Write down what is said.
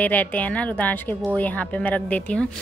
रहते हैं ना रुद्रांश के, वो यहाँ पे मैं रख देती हूँ।